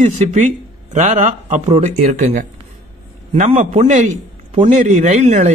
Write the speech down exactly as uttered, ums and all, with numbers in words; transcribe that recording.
DTCP ரேரா approved இருக்குங்க. நம்ம பொன்னேரி பொன்னேரி ரயில் நிலையம்.